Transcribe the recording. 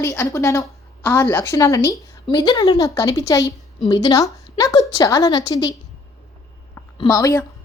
అనుకున్నానో ఆ లక్షణాలన్నీ మిథునలో నాకు కనిపించాయి. మిథున నాకు చాలా నచ్చింది మావయ్య.